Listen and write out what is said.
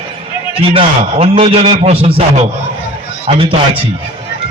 কি না অন্যজনের প্রশংসা হোক, আমি তো আছি।